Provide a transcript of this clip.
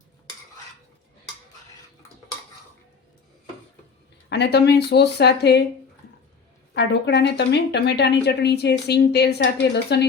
અને તમે સોસ સાથે આ ઢોકળાને તમે ટમેટાની ચટણી છે, સિંગ તેલ સાથે, લસણની.